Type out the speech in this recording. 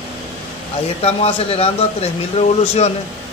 Ahí estamos acelerando a 3000 revoluciones.